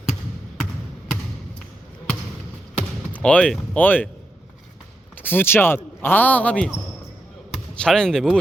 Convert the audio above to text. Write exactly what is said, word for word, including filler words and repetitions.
어이 어이. Good shot. 아, 까비. 잘했는데 무브.